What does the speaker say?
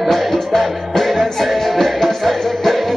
Acostar, cuídense de casarse.